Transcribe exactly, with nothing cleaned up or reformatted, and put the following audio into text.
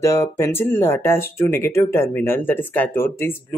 The pencil attached to negative terminal, that is cathode, these blue.